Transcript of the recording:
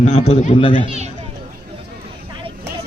40க்குள்ளதான்.